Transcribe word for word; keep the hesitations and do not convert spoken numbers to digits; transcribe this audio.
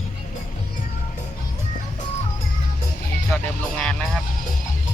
นี่จอเดิมโรงงานนะครับ